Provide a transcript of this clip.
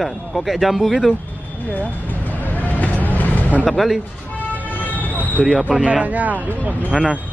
Kok kayak jambu gitu? Iya. Mantap kali. Itu dia apelnya ya. Mana?